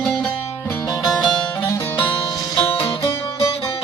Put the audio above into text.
(no speech)